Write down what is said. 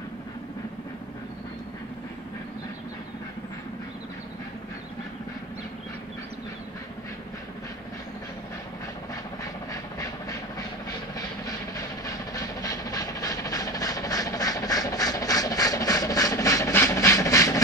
(no speech)